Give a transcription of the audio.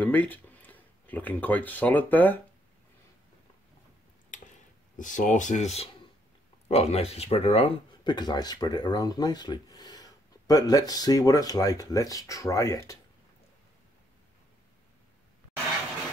The meat looking quite solid there. The sauce is, well, nicely spread around because I spread it around nicely. But let's see what it's like. Let's try it.